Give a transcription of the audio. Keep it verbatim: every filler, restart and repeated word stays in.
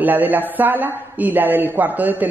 La de la sala y la del cuarto de televisión.